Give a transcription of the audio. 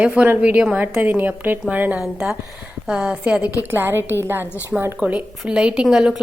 ಫೋನಲ್ಲಿ ವೀಡಿಯೋ ಮಾಡ್ತಾಯಿದ್ದೀನಿ, ಅಪ್ಡೇಟ್ ಮಾಡೋಣ ಅಂತ. ಸಿ, ಅದಕ್ಕೆ ಕ್ಲಾರಿಟಿ ಇಲ್ಲ, ಅಡ್ಜಸ್ಟ್ ಮಾಡ್ಕೊಳ್ಳಿ. ಫುಲ್ ಲೈಟಿಂಗಲ್ಲೂ.